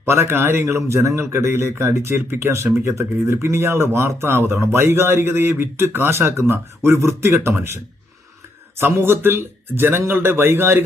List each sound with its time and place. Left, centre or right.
0.0 s a man's voice: right
8.8 s speech: right